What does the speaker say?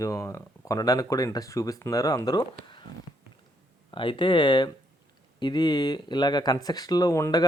కొనడానికి కూడా ఇంట్రెస్ట్ చూపిస్తున్నారు అందరూ. అయితే ఇది ఇలాగ కన్స్ట్రక్షన్లో ఉండగా.